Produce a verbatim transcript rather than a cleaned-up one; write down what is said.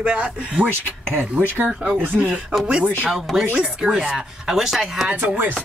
That. Whisk head. Whisker? A, Isn't it a whisk? Wish, A whisker. Whisker. Yeah. I wish I had. It's a wisp.